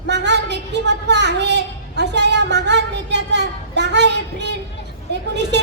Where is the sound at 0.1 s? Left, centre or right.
Right.